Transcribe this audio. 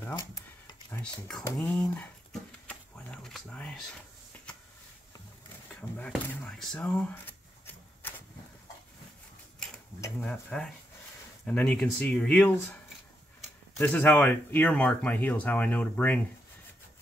Out nice and clean. Boy, that looks nice. Come back in like so. Bring that back. And then you can see your heels. This is how I earmark my heels, how I know to bring.